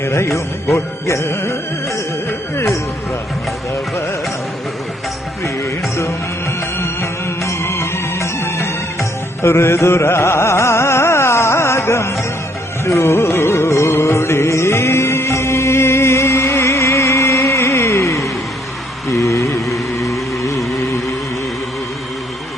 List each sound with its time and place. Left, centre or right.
0.0 s music: left
6.7 s music: left
9.4 s carnatic music: left
13.0 s music: left
19.5 s a sound: centre